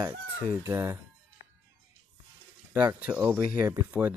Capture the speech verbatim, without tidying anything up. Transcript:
Back to the back to over here before the.